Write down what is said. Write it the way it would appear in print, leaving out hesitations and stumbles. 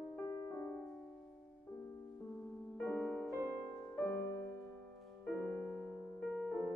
(no speech)